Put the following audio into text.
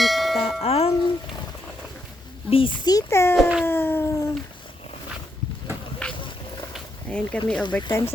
Ang bisita. Ayan kami overtime.